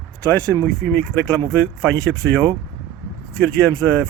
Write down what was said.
Wczorajszy mój filmik reklamowy fajnie się przyjął. Stwierdziłem, że w